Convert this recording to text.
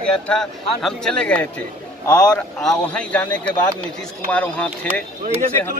गया था, हम चले गए थे और वहीं जाने के बाद नीतीश कुमार वहाँ थे, उनसे हम।